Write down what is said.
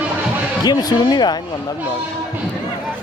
Game सुरु नै भएको भन्दा पनि भयो।